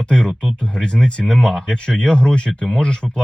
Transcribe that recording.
Тут різниці нема. Якщо є гроші, ти можеш виплачувати.